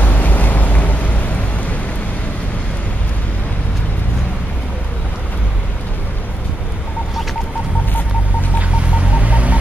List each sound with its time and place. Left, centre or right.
0.0 s vehicle: left
8.5 s hum: right